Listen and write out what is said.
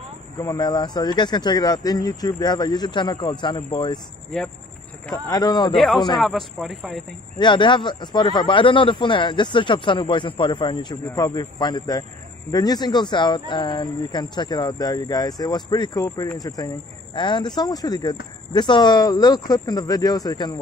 Gumamela. So you guys can check it out in YouTube. They have a YouTube channel called Sanib Boys. Yep. I don't know. They also have a Spotify, I think. Yeah, they have a Spotify, but I don't know the full name. Just search up Sanib Boys on Spotify and YouTube. You'll probably find it there. Their new single's out, and you can check it out there, you guys. It was pretty cool, pretty entertaining, and the song was really good. There's a little clip in the video so you can